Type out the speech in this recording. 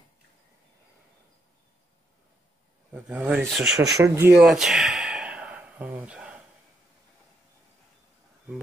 Как говорится, что делать? Вот.